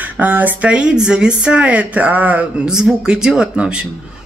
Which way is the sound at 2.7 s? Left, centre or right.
Centre.